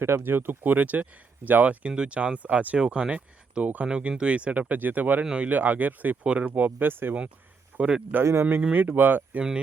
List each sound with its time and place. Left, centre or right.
0.0 s speech: right
2.7 s speech: centre
3.8 s speech: centre; by 5.2 s right
5.2 s speech: centre
5.5 s speech: right
6.2 s speech: right
6.7 s speech: right
7.8 s speech: centre
8.2 s speech: right
8.7 s speech: right